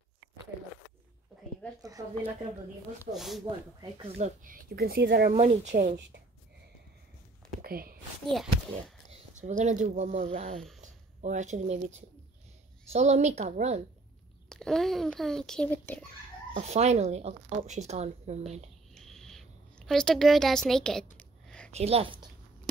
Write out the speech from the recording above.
Okay, look. Okay, you guys are probably not gonna believe us, but we won, okay? Because look, you can see that our money changed. Okay. Yeah. Yeah. So we're gonna do one more round. Or actually maybe two. Solo Mika, run. I'm gonna keep it there. Oh, finally. Oh, she's gone. Never mind. Where's the girl that's naked? She left.